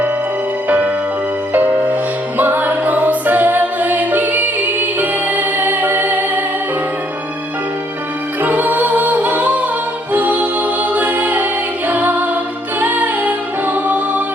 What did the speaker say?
Марно зеленіє кругом поле, як те море.